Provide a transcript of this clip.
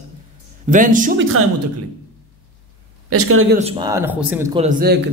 ואין שום התחממות הכלי. יש כאלה יגידו, שמע, אנחנו עושים את כל הזה.